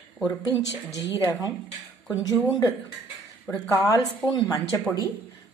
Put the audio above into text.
ஒரு பிஞ்ச் ஜீரகம், கொஞ்சோண்டு ஒரு 1/4 ஸ்பூன் மஞ்சள் பொடி.